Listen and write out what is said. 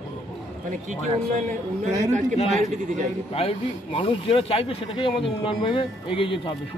মানে কি কি উন্নয়নের কাজকে প্রায়োরিটি দিতে চাইছে? প্রায়োরিটি মানুষ যেটা চাইবে সেটাকেই আমাদের উন্নয়ন ভেবে এগিয়ে যেতে হবে।